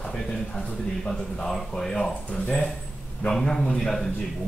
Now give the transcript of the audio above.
답에 되는 단서들이 일반적으로 나올 거예요. 그런데 명령문이라든지.